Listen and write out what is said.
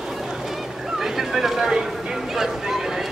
This has been a very interesting and